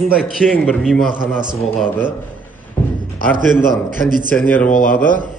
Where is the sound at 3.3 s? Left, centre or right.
Right.